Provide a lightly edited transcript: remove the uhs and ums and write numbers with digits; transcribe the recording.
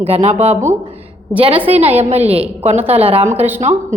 Ganababu, Janasena MLA Konathala Ramakrishna,